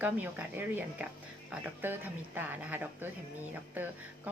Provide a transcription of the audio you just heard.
ก็มีโอกาสได้เรียนกับดรธมิตานะคะ ดรเทมมี่ดรก็